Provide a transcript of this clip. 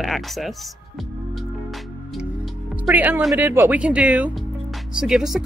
Access. It's pretty unlimited what we can do, so give us a